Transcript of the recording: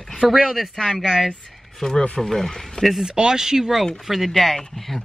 For real this time, guys. For real, for real. This is all she wrote for the day.